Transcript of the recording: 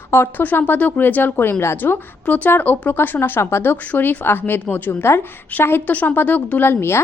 অর্থ সম্পাদক রেজাউল করিম রাজু, প্রচার ও প্রকাশনা সম্পাদক শরীফ আহমেদ মজুমদার, সাহিত্য সম্পাদক দুলাল মিয়া।